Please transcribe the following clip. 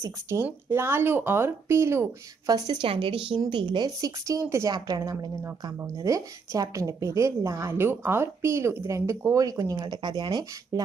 16 Lalu or Peelu. First standard ഹിന്ദിയിലെ 16th ചാപ്റ്ററാണ് നമ്മളിന്ന് നോക്കാൻ പോകുന്നത്. ചാപ്റ്ററിന്റെ പേര് ലാലു ഓർ പീലു. ഇത് രണ്ട് കോഴി കുഞ്ഞുങ്ങളുടെ കഥയാണ്.